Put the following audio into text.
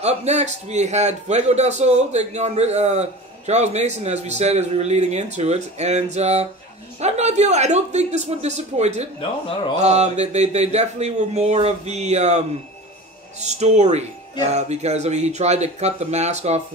Up next, we had Fuego Del Sol taking on Charles Mason, as we said, as we were leading into it. And I don't know, I don't think this one disappointed. No, not at all. They definitely were more of the story. Yeah. Because, I mean, he tried to cut the mask off.